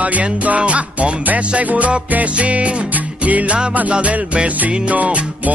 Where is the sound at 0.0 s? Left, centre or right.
Right.